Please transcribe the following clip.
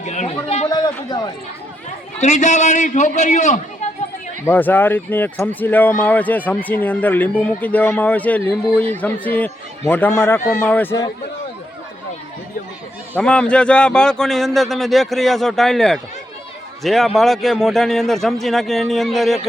ત્રીજા વાળી છોકરીઓ. બસ આ રીતની એક ચમચી લેવામાં આવે છે. ચમચીની અંદર લીંબુ મૂકી દેવામાં આવે છે. લીંબુ એ ચમચી મોઢામાં રાખવામાં આવે છે. તમામ જે આ બાળકોની અંદર તમે દેખ રહ્યા છો ટોયલેટ, જે આ બાળકે મોઢાની અંદર ચમચી નાખી એની અંદર એક.